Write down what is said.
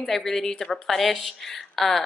I really need to replenish.